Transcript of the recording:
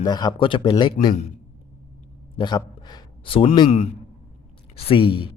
นะครับก็จะเป็นเลข1นะครับ0 1 4